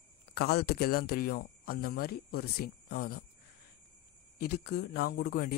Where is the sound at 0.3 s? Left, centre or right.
Left.